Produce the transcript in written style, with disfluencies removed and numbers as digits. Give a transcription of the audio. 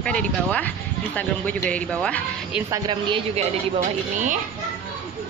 Ada di bawah, Instagram gue juga ada di bawah, Instagram dia juga ada di bawah ini.